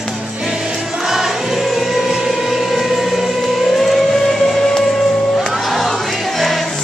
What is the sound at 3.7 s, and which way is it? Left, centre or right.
Music, centre.